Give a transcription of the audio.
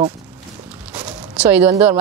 so இது வந்து ஒரு